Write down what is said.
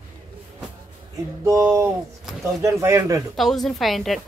ಇದು 1500. 1500.